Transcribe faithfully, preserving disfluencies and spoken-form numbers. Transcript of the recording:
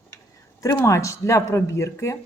Тримач для пробірки.